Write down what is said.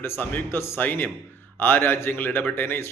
സംയുക്ത സൈന്യം ആ രാജ്യങ്ങൾ ഇടപെട്ടേനെ.